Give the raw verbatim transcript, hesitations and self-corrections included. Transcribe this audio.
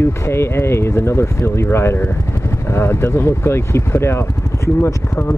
K A is another Philly rider. Uh, doesn't look like he put out too much content.